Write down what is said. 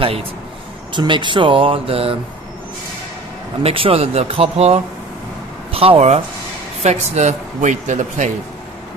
Plate to make sure that the copper power fixed with the plate.